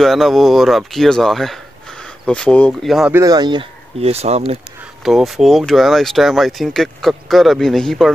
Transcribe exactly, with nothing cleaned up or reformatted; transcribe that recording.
जो है ना वो रब की रज़ा है। तो फोग यहाँ भी लगाई है ये सामने, तो फोग जो है ना इस time I think के कक्कर अभी नहीं पड़।